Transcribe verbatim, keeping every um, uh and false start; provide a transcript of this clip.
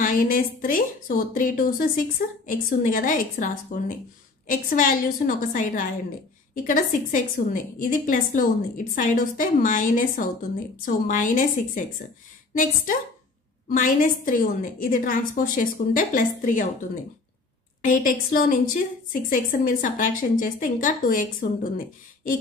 Minus three. So three twos six, x ఉంది కదా, X రాసుకోండి. ఎక్స్ వాల్యూస్ని ఒక సైడ్ రాయండి. ఇక్కడ సిక్స్ ఎక్స్ ఉంది, ఇది ప్లస్లో ఉంది, ఇటు సైడ్ వస్తే మైనస్ అవుతుంది. So minus six x. Next minus three ఉంది, ఇది ట్రాన్స్పోజ్ చేసుకుంటే ప్లస్ త్రీ అవుతుంది. ఎయిట్ ఎక్స్లో నుంచి సిక్స్ ఎక్స్ని మీరు సబ్ట్రాక్షన్ చేస్తే ఇంకా టూ ఎక్స్ ఉంటుంది. ఈ.